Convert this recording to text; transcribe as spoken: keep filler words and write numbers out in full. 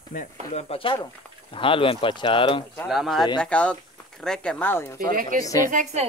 Me, ¿Lo empacharon? Ajá, lo empacharon. Le vamos a dar pescado re quemado de un solo. Pero es que usted es